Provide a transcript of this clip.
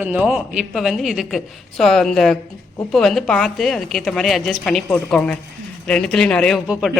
இருந்தோம். இப்போ வந்து இதுக்கு ஸோ அந்த உப்பு வந்து பார்த்து அதுக்கேற்ற மாதிரி அட்ஜஸ்ட் பண்ணி போட்டுக்கோங்க. ரெண்டுத்துலேயும் நிறைய உப்பு போட்டு.